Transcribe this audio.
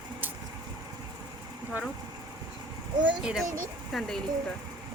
ধরো, এই দেখো, এখান থেকে লিখতে হয়।